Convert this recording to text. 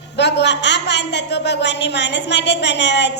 ભગવાન આ પાંચ તત્વો ભગવાનને માણસ માટે જ બનાવ્યા.